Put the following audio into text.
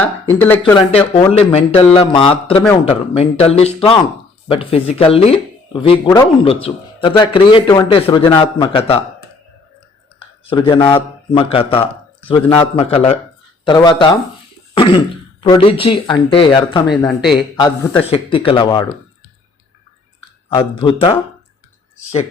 Intellectual అంటే only మెంటల్లో మాత్రమే ఉంటారు, mentally strong but physically weak కూడా ఉండొచ్చు. తర్వాత క్రియేటివ్ అంటే సృజనాత్మకత, సృజనాత్మకత, సృజనాత్మకల. తర్వాత ప్రొడిజీ అంటే అర్థం ఏంటంటే అద్భుత శక్తి కలవాడు, అద్భుత శక్తి.